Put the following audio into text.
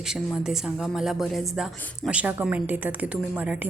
सेक्शनमध्ये सांगा. मला बऱ्याचदा अशा कमेंट येतात की तुम्ही मराठी.